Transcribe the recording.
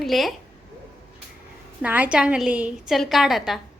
चांगले नाही चांगली. चल काढ आता.